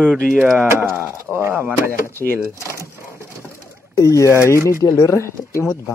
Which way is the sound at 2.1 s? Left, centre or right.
Left.